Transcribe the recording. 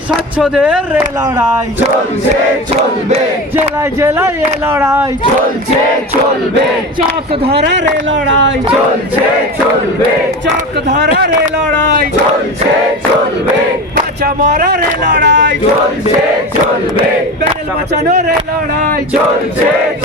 স্বচ্ছদের রে লড়াই চলছে চলবে। জেলায় জেলায় এ লড়াই চলছে চলবে। চক ধরার এ লড়াই চলছে চলবে। চক ধরার এ লড়াই চলছে চলবে। বাঁচা মরার এ লড়াই চলছে চলবে। প্যানেল বাঁচানোর এ লড়াই চলছে।